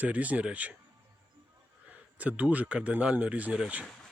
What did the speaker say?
Це різні речі. Це дуже кардинально різні речі.